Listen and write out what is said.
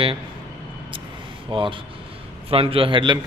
और फ्रंट जो है हेडलैम्प।